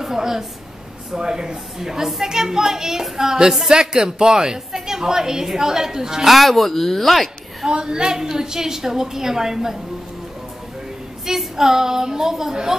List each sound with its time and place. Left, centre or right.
0.0 s a woman's voice: centre
6.2 s speech: centre
7.6 s a woman's voice: right
11.2 s a woman's voice: centre